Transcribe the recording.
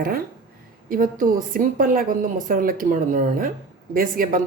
ಇವತ್ತು ಸಿಂಪಲ್ಲಾಗಿ ಒಂದು ಮೊಸರು ಅವಲಕ್ಕಿ ಮಾಡೋದು ನೋಡೋಣ. ಬೇಸಿಗೆ ಬಂತು.